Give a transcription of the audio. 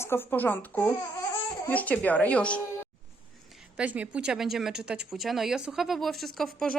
Wszystko w porządku. Już cię biorę, już. Weźmie Pucia, będziemy czytać Pucia. No i Osuchowo było wszystko w porządku.